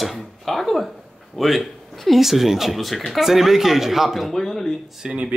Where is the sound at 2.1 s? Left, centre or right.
Centre.